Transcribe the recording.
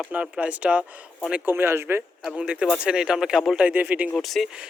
আপনার প্রাইসটা অনেক কমে আসবে। এবং দেখতে পাচ্ছেন এটা আমরা কেবলটাই দিয়ে ফিটিং করছি।